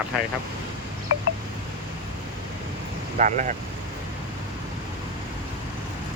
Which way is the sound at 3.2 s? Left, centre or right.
Right.